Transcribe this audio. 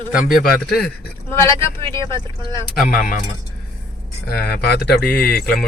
தம்பியை பார்த்துட்டு நம்ம வளகாப்பு வீடியோ பார்த்துருப்போம்ல. ஆமாம் ஆமாம் ஆமாம், பார்த்துட்டு அப்படியே கிளம்ப.